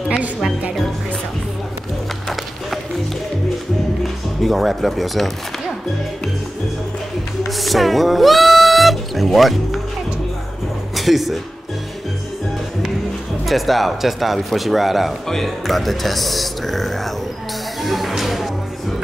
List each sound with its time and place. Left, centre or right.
4.0 s speech: centre
7.4 s speech: centre
11.0 s speech: centre
13.5 s speech: centre
17.8 s music: centre